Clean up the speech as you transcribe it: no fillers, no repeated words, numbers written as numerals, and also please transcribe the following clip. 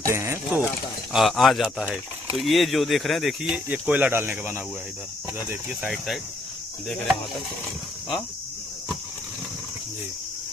हैं तो आ जाता है। तो ये जो देख रहे हैं, देखिए ये कोयला डालने का बना हुआ है। इधर इधर देखिए, साइड साइड देख रहे हैं वहाँ तक। हाँ जी।